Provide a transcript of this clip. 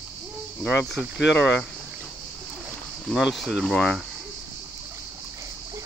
21.07.